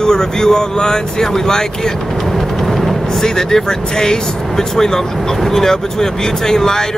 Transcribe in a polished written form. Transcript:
A review online, see how we like it, see the different taste between the, you know, between a butane lighter.